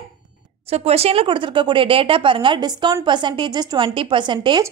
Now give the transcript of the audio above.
So கொஷினில் கொடுத்துருக்கக்கூடிய data பாருங்கள். Discount percentage is 20%.